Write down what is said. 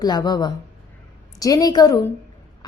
लावावा, जेणेकरून.